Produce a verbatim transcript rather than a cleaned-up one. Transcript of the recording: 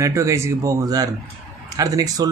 Network ஐசிக்கு போகும் sir. அடுத்து next சொல்.